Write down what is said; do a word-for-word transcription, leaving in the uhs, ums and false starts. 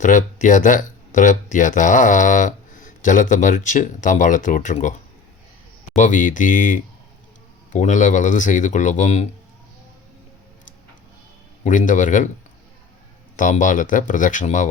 திருப்தியத திருப்தியதா. ஜலத்தை மறித்து தாம்பாளத்தில் விட்டுருங்கோ. உபவீதி பூணலை வலது செய்து கொள்ளவும். முடிந்தவர்கள் தாம்பாளத்தை பிரதட்சணமாக.